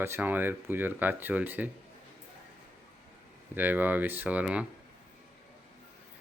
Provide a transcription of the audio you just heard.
আচ্ছা, আমাদের পুজোর কাজ চলছে। জয় বাবা বিশ্বকর্মা।